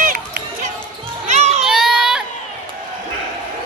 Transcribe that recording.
No!